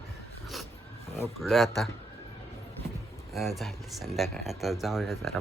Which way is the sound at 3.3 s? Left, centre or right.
Centre.